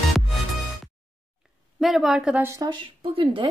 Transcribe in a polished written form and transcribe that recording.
Merhaba arkadaşlar. Bugün de